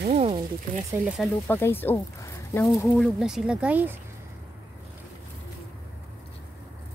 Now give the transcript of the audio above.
Dito na sila sa lupa, guys. Oh, nahuhulog na sila, guys.